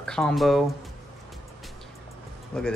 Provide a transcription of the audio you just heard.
Combo. Look at